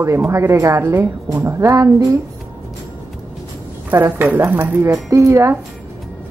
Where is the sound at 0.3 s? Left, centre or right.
Right.